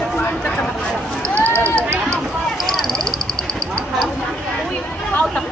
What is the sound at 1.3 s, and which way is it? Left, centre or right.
Run, left.